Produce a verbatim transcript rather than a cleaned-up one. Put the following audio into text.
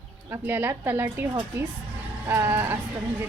आपल्याला तलाठी ऑफिस असतं, म्हणजे.